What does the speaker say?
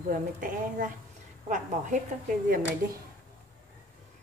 Vừa mới tẽ ra, các bạn bỏ hết các cái diềm này đi.